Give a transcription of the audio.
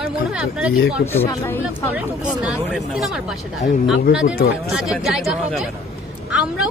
আমার মনে হয় আপনারা যে ইয়ে করতে পারছি না। করেন ওগুলো না করে সিনেমার পাশে দাঁড়ান, আমি মুভে করতে পারছি না। আপনাদেরও কাজের জায়গা হবে, আমরাও।